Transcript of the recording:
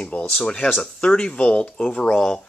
volts, so it has a 30 volt overall